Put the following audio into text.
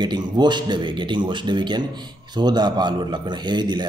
Getting washed away. Getting washed away කියන්නේ සෝදා පාළුවට ලක් වෙන, හේදිලා.